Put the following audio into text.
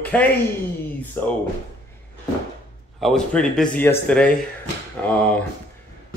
Okay, so I was pretty busy yesterday.